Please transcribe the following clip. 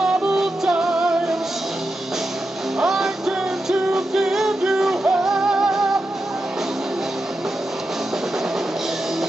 Troubled times, I came to give you hope.